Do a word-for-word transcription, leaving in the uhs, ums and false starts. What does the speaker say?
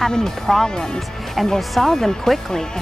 Have any problems, and we'll solve them quickly.